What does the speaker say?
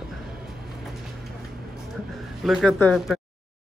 Look at that.